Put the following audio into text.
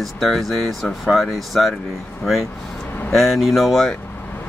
Thursday, so Friday, Saturday, right? And you know what?